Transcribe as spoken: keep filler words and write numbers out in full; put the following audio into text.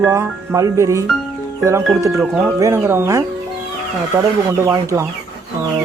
Mulberry இதெல்லாம் கொடுத்துட்ருக்கோம். வேணுங்கிறவங்க தொடர்பு கொண்டு வாங்கிக்கலாம்.